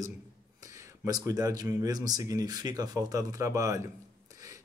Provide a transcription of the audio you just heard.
Mas cuidar de mim mesmo significa faltar no trabalho.